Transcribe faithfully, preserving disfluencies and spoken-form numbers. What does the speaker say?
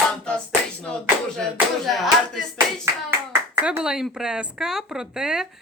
Фантастично, дуже, дуже артистично. Це була імпрезка про те,